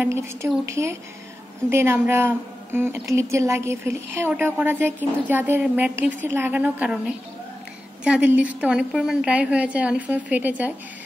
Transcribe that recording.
Lipstick উঠিয়ে দেন আমরা একটা লিপ জেল লাগিয়ে ফেলি। হ্যাঁ, ওটাও করা যায়, কিন্তু যাদের ম্যাট লিপস্টিক লাগানোর কারণে যাদের লিপসটা অনেক পরিমাণ ড্রাই হয়ে যায়, অনেক সময় ফেটে যায়,